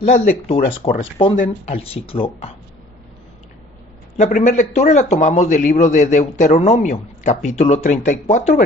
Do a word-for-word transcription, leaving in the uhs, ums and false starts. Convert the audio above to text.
Las lecturas corresponden al ciclo A. La primera lectura la tomamos del libro de Deuteronomio, capítulo treinta y cuatro,